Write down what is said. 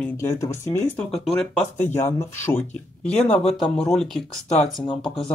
Для этого семейства, которое постоянно в шоке. Лена в этом ролике, кстати, нам показала.